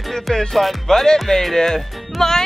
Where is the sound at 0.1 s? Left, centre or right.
Centre.